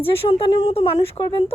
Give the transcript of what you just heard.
নিজের সন্তানের মতো মানুষ করবেন তো?